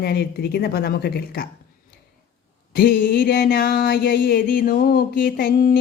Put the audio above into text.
ഞാൻ എടുത്തിരിക്കുന്നത്. അപ്പോൾ നമുക്ക് കേൾക്കാം. ധീരനായ യതി നോക്കി തന്നെ.